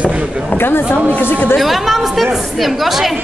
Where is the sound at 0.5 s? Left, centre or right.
Left.